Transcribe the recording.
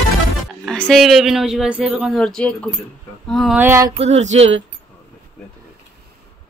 ସେଇ ବେବି ନଉଛି, ସେ ଏବେ କ'ଣ ଧରୁଛି? ହଁ, ୟାକୁ ଧରୁଛି ଏବେ।